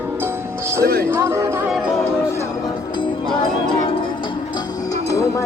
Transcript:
সেই ভাবনায়।